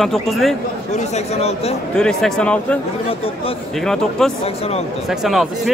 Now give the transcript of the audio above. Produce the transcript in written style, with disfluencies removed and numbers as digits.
9lik 486 486 29 29 86 86. Ismi?